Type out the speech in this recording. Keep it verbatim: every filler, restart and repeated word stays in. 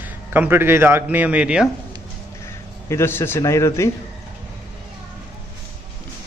కంప్లీట్గా ఇది ఆగ్నేయం ఏరియా. ఇది వచ్చేసి నైరుతి.